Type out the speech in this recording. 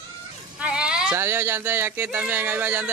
Salió Yandey aquí también, ahí va Yandey.